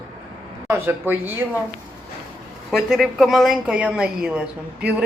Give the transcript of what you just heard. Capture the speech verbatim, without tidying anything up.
Вже поїла. Хоч рибка маленька, я наїлася. Пів.